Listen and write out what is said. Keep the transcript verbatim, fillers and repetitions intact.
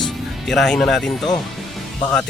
Tirahin na natin to. Baka.